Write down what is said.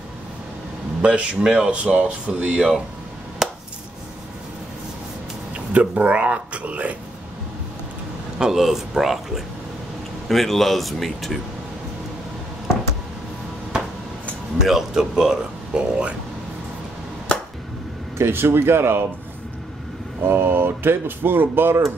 Bechamel sauce for the broccoli. I love broccoli, and it loves me too. Melt the butter, boy. Okay, so we got a tablespoon of butter.